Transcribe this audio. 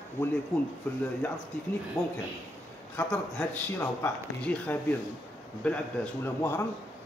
ولا يكون يعرف technique bancaire، خاطر هذا الشيء راه وقع، يجي خبير بالعباس ولا مهرن.